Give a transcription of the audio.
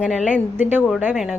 അങ്ങനെയുള്ള എന്തിന്റെ കൂടെ വേണമെങ്കിലും.